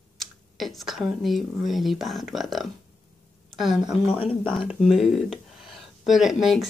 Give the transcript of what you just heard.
It's currently really bad weather and I'm not in a bad mood, but it makes